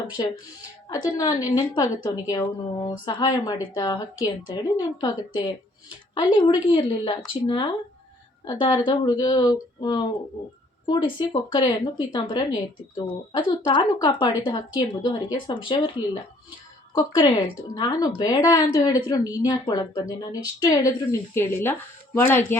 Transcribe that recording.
ಸಂಶಯ. ಅದನ್ನು ನೆನಪಾಗುತ್ತೆ ಅವನಿಗೆ, ಅವನು ಸಹಾಯ ಮಾಡಿದ್ದ ಹಕ್ಕಿ ಅಂತ ಹೇಳಿ ನೆನಪಾಗುತ್ತೆ. ಅಲ್ಲಿ ಹುಡುಗಿ ಇರಲಿಲ್ಲ. ಚಿನ್ನ ದಾರದ ಹುಡುಗ ಕೂಡಿಸಿ ಕೊಕ್ಕರೆಯನ್ನು ಪೀತಾಂಬರ ನೇಯುತ್ತಿತ್ತು. ಅದು ತಾನು ಕಾಪಾಡಿದ ಹಕ್ಕಿ ಎಂಬುದು ಹರಿಗೆ ಸಂಶಯವಿರಲಿಲ್ಲ. ಕೊಕ್ಕರೆ ಹೇಳ್ತು, ನಾನು ಬೇಡ ಎಂದು ಹೇಳಿದ್ರು ನೀನ್ಯಾಕೆ ಒಳಗೆ ಬಂದೆ? ನಾನು ಎಷ್ಟು ಹೇಳಿದ್ರು ನೀನು ಕೇಳಿಲ್ಲ. ಒಳಗೆ.